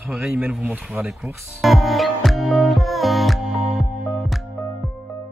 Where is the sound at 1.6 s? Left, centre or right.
Centre.